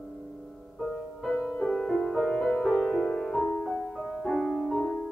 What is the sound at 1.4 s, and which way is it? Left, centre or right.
Music, centre.